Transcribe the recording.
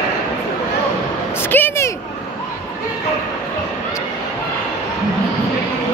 Skini!